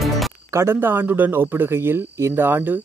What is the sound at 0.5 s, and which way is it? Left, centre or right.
Speech, right.